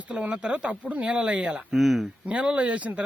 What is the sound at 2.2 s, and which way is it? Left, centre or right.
Speech, centre.